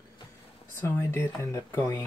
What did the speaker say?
So I did end up going